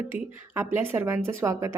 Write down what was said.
आपल्या सर्वांचं स्वागत.